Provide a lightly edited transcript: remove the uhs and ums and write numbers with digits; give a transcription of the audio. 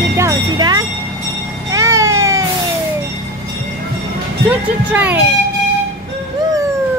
Down, see that? Hey! Choo-choo train! Woo!